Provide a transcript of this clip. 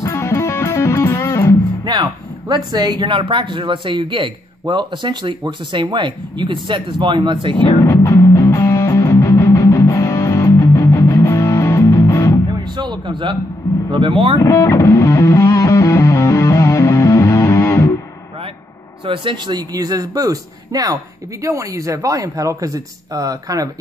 Now, let's say you're not a practicer, let's say you gig. Well, essentially, it works the same way. You could set this volume, let's say here. Then when your solo comes up, a little bit more. Right? So essentially, you can use it as a boost. Now, if you don't want to use that volume pedal because it's kind of